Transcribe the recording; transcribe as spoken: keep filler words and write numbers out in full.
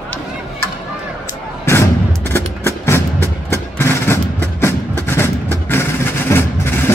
(no speech)